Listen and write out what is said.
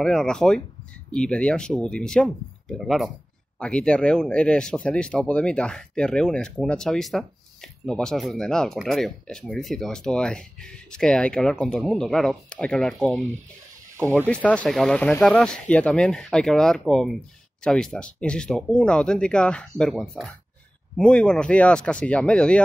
Mariano Rajoy y pedían su dimisión. Pero claro, aquí te reúnes, eres socialista o podemita, te reúnes con una chavista, no pasa absolutamente nada, al contrario, es muy lícito. Es que hay que hablar con todo el mundo, claro, hay que hablar con golpistas, hay que hablar con etarras y ya también hay que hablar con chavistas. Insisto, una auténtica vergüenza. Muy buenos días, casi ya mediodía.